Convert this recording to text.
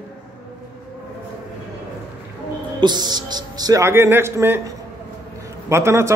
उससे आगे नेक्स्ट में बताना।